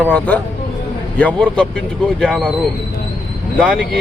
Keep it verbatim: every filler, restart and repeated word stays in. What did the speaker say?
తర్వాత ఎవరు తప్పించుకోజాలరు. దానికి.